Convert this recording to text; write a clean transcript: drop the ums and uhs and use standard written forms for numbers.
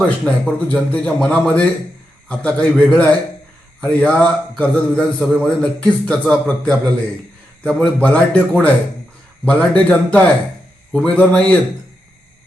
प्रश्न आहे, परंतु जनतेच्या मनामध्ये आता काही वेगळं आहे आणि या कर्जत विधानसभेमध्ये नक्कीच त्याचा प्रत्यय आपल्याला येईल. त्यामुळे बलाढ्य कोण आहे? बलाढ्य जनता आहे, उमेदवार नाही आहेत.